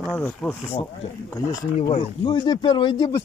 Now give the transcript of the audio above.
Надо просто, конечно, не варить. Ну иди первый, иди быстрее.